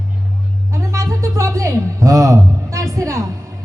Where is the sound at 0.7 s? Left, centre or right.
Right.